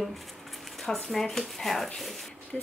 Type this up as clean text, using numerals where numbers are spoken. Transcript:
Cosmetic pouches.